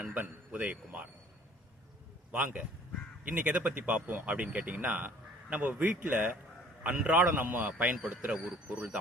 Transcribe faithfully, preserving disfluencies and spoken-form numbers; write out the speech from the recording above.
நண்பன் உதயகுமார். வாங்க, இன்னைக்கு எதை பற்றி பார்ப்போம் அப்படின்னு கேட்டிங்கன்னா, நம்ம வீட்டில் அன்றாடம் நம்ம பயன்படுத்துகிற ஒரு பொருள் தான்.